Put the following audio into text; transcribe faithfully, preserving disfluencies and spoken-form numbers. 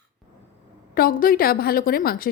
টক দইটা ভালো করে মাংসের।